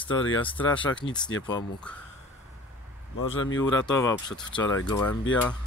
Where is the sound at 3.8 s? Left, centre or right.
Centre.